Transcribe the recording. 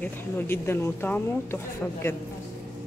حاجات حلوة جدا وطعمه تحفة بجد.